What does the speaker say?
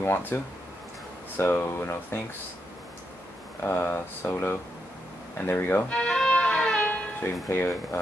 Want to. So no thanks. Solo, and there we go. So you can play.